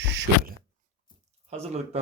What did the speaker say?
Şöyle. Hazırladıktan